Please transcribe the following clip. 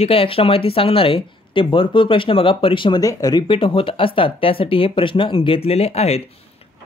जी काही एक्स्ट्रा माहिती सांगणार आहे ते भरपूर प्रश्न बघा परीक्षेमध्ये रिपीट होत असतात, त्यासाठी हे प्रश्न घेतलेले आहेत.